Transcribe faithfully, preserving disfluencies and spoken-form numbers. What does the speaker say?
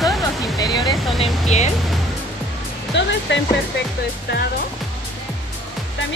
Todos los interiores son en piel. Todo está en perfecto estado. También